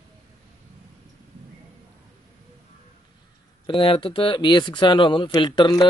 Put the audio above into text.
പിന്നെ നേരത്തെ BS6 ആണ് വന്നത് ഫിൽറ്ററിന്റെ.